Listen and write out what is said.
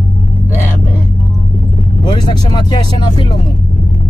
Ναι, απέ. Μπορείς να ξεματιάσεις ένα φίλο μου;